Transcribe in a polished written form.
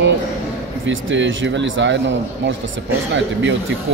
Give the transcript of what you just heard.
Vi ste živeli zajedno, možda se poznajete, bio ti.